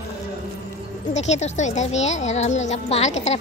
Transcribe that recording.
देखिए दोस्तों इधर भी है और हम लोग जब बाहर की तरफ।